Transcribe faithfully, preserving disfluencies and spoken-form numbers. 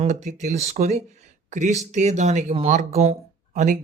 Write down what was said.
సంగతి తెలుసుకొని క్రీస్తే దానికి మార్గం అని.